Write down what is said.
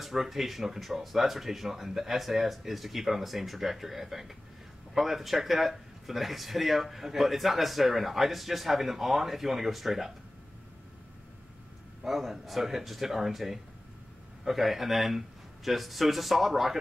Rotational control. So that's rotational, and the SAS is to keep it on the same trajectory, I think. I'll probably have to check that for the next video, but it's not necessary right now. I just having them on if you want to go straight up. Well then. So just hit R and T. Okay, and then just, so it's a solid rocket.